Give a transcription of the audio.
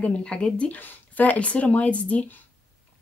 من الحاجات دي. فال ceramides دي.